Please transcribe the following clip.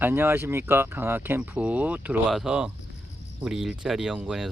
안녕하십니까. 강화캠프 들어와서 우리 일자리 연구원에서.